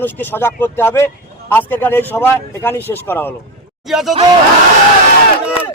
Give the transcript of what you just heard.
মানুষকে সজাগ করতে হবে। আজকের এই সভা এখানেই শেষ করা হলো। আছে তো?